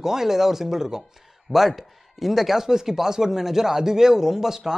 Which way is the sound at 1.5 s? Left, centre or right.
Centre.